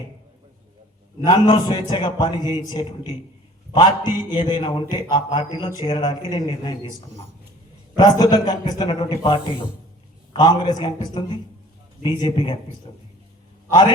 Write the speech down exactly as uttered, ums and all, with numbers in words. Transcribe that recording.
నన్ను స్వేచ్ఛగా పని చేయించేటువంటి పార్టీ ఏదైనా ఉంటే ఆ పార్టీలో చేరడానికి నేను నిర్ణయం తీసుకున్నాను. ప్రస్తుతం కనిపిస్తున్నటువంటి పార్టీలు కాంగ్రెస్ కనిపిస్తుంది, బీజేపీ కనిపిస్తుంది. ఆ.